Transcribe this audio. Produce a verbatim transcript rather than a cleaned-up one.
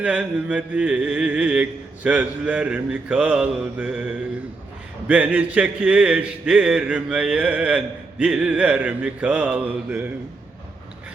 Dinlenmedik sözler mi kaldı? Beni çekiştirmeyen diller mi kaldı?